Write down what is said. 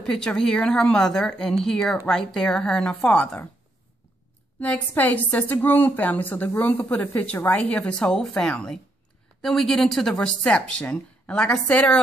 Picture of here and her mother, and here right there, her and her father. Next page, it says the groom family. So the groom could put a picture right here of his whole family. Then we get into the reception. And like I said earlier,